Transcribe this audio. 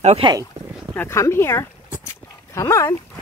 Okay, now come here. Come on.